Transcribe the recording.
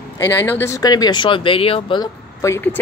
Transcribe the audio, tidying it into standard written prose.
And I know this is going to be a short video, but look, but you can take.